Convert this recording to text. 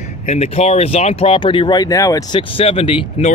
And the car is on property right now at 670 North.